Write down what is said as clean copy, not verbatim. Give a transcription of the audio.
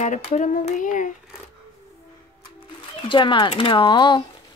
Gotta put them over here. Gemma, no.